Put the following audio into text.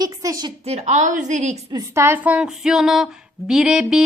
X eşittir a üzeri x üstel fonksiyonu birebir.